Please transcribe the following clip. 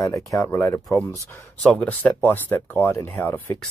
And account related problems. So I've got a step-by-step guide in how to fix.